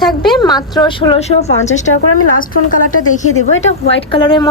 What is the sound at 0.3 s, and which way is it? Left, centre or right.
A woman's voice, centre.